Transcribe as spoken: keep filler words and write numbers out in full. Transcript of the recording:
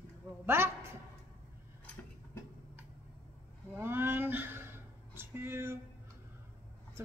Roll back. One, two,